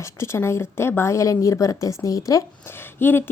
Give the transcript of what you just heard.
ಅಷ್ಟು ಚೆನ್ನಾಗಿರುತ್ತೆ, ಬಾಯಲ್ಲೇ ನೀರು ಬರುತ್ತೆ ಸ್ನೇಹಿತರೆ. ಈ ರೀತಿ.